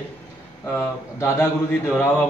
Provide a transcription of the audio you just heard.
दादा गुरुजी देवरावा।